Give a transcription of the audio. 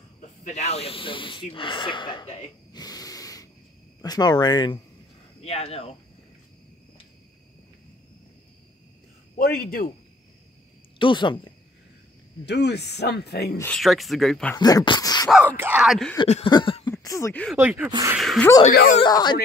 The finale episode when Steven was sick that day. I smell rain. Yeah, I know. What do you do? Do something. Do something. Strikes the grapevine there. Oh God! Just like, oh God!